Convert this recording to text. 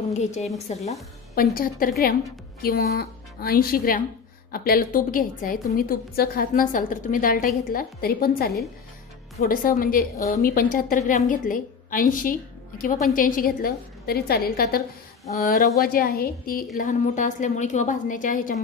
घ्यायची आहे मिक्सरला. 75 ग्रॅम किंवा 80 ग्रॅम आपल्याला तूप घ्यायचं आहे. तुम्ही तूपचं खात नसाल तर तुम्ही डालडा घेतला तरी पण चालेल. थोडंसं म्हणजे मी 75 ग्रॅम घेतले, 80 किंवा 85 घेतलं तरी चालेल, का तर रवा जे आहे ती लहान मोठा असल्यामुळे किंवा भाजण्याच्या ह्याच्यामुळे.